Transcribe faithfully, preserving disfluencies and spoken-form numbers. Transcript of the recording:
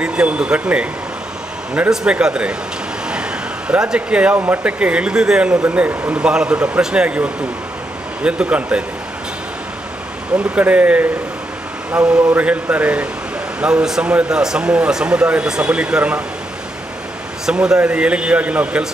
ರೀತಿಯ ಒಂದು ಘಟನೆ ನಡೆಸಬೇಕಾದ್ರೆ ರಾಜಕೀಯ ಯಾವ ಮಟ್ಟಕ್ಕೆ ಇಳಿದಿದೆ ಅನ್ನೋದನ್ನೇ ಒಂದು ಬಹಳ ದೊಡ್ಡ ಪ್ರಶ್ನೆಯಾಗಿ ಇವತ್ತು ಎದ್ದು ಕಾಣ್ತಾ ಇದೆ. ಒಂದು ಕಡೆ ನಾವು ಅವರು ಹೇಳ್ತಾರೆ, ನಾವು ಸಮಯದ ಸಮೂ ಸಮುದಾಯದ ಸಬಲೀಕರಣ, ಸಮುದಾಯದ ಏಳಿಗೆಗಾಗಿ ನಾವು ಕೆಲಸ.